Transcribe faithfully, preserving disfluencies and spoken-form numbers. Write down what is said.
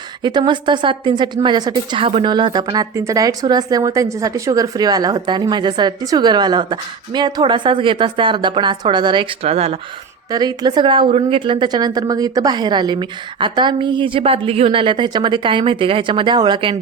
इथं मस्त असं आत्तींसाठी आणि माझ्यासाठी चहा बनवला होता, पण आत्तींचा डाएट सुरू असल्यामुळे त्यांच्यासाठी शुगर फ्रीवाला होता आणि माझ्यासाठी शुगरवाला होता. मी थोडासाच घेत असते अर्धा, पण आज थोडा जरा एक्स्ट्रा झाला. तर इथलं सगळं आवरून घेतलं आणि त्याच्यानंतर मग इथं बाहेर आले मी. आता मी ही जी बादली घेऊन आले, आता ह्याच्यामध्ये काय माहिती आहे का, ह्याच्यामध्ये आवळा कॅन्डी.